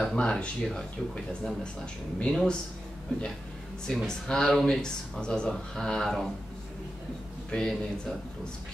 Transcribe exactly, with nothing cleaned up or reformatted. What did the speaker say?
Már is írhatjuk, hogy ez nem lesz más, mint mínusz, ugye színusz három x, azaz a három p négyzet plusz.